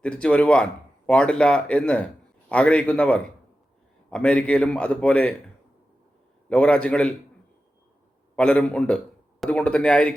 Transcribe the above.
തിരിച്ചു വരുവാൻ പാടില്ല എന്ന് ആഗ്രഹിക്കുന്നവർ അമേരിക്കയിലും അതുപോലെ ലോകരാജ്യങ്ങളിൽ പലരും ഉണ്ട്. അതുകൊണ്ട് തന്നെ ആയിരിക്കാം.